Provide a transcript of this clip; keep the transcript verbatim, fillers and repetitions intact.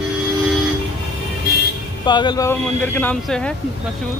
पागल बाबा मंदिर के नाम से है मशहूर।